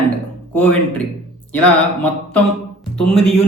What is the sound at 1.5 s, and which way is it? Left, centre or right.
Mantra, centre.